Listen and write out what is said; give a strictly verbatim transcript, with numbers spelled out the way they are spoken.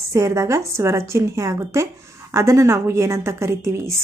ಸೇರಿದಾಗ ಸ್ವರ ಚಿಹ್ನೆ ಆಗುತ್ತೆ. ಅದನ್ನು ನಾವು ಏನಂತ ಕರಿತೀವಿ?